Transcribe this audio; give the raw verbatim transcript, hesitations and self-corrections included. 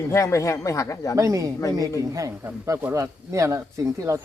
กิ่งแห้งไม่แห้งไม่หักนะอย่านะ ไม่มีไม่มีกิ่งแห้งครับ ปรากฏว่าเนี่ยแหละสิ่งที่เรา